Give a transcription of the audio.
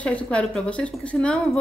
Deixar isso claro para vocês, porque senão